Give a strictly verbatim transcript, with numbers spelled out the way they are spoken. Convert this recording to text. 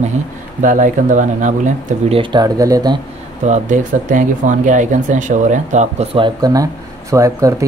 नहीं, bell icon दबाना ना भूलें। तो वीडियो स्टार्ट कर लेते हैं। तो आप देख सकते हैं कि फ़ोन के आइकन से शो हो रहे हैं, तो आपको स्वाइप करना है। स्वाइप करते।